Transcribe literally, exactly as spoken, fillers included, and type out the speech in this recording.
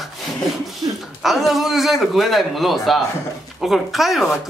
あんな掃除しないと食えないものをさ、これ貝は。